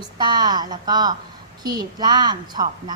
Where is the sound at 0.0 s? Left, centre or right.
Centre.